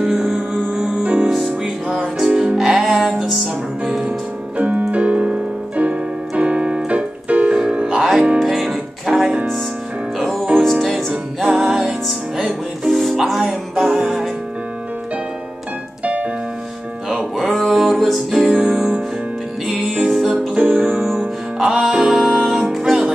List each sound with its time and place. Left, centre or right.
0.0 s music: centre
1.0 s music: centre
4.6 s keyboard: right
8.4 s music: centre
13.4 s music: centre
16.0 s music: right
17.4 s music: centre
18.7 s music: centre
20.1 s music: centre
20.5 s music: right
21.5 s music: centre